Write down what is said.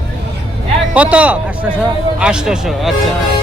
কত? 800। আচ্ছা।